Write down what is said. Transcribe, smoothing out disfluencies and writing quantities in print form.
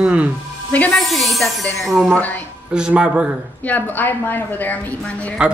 I think I'm actually going to eat that for dinner tonight. This is my burger. Yeah, but I have mine over there. I'm going to eat mine later.